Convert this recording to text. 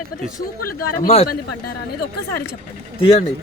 లేకపోతే చూపుల ద్వారా మీరు ఇబ్బంది పడ్డారా అనేది ఒక్కసారి చెప్పండి. తీయండి.